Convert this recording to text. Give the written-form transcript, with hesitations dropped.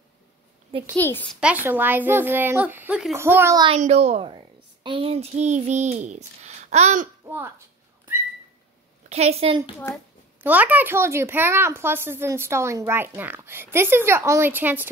The Key specializes in Coraline doors and TVs. Watch. Kason. What? Like I told you, Paramount Plus is installing right now. This is your only chance to